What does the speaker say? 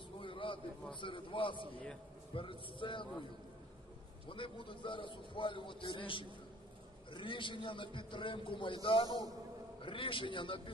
Обласної ради тут серед вас є, перед сценою. Вони будуть зараз ухвалювати рішення. Рішення на підтримку Майдану, рішення на